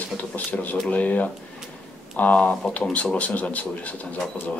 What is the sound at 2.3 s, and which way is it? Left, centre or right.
Speech, left.